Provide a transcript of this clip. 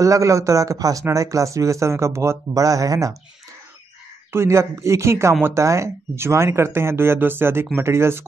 अलग अलग तरह के फास्टनर है, क्लासिफिकेशन उनका बहुत बड़ा है ना। तो इनका एक ही काम होता है, ज्वाइन करते हैं दो या दो से अधिक मटेरियल्स।